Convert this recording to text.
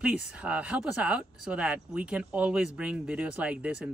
Please help us out so that we can always bring videos like this in.